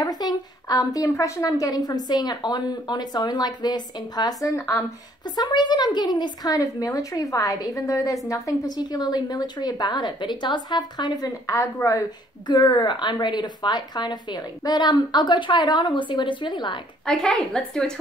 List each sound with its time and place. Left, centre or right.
0.0 s a sound: left
1.1 s a woman's voice: left
1.4 s a woman's voice: left
5.2 s a woman's voice: left
8.7 s a woman's voice: left
12.4 s a woman's voice: left
17.0 s a woman's voice: centre